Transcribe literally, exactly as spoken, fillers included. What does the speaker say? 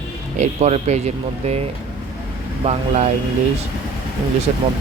এরপরে পেজের মধ্যে বাংলা, ইংলিশ, ইংলিশের মধ্যে।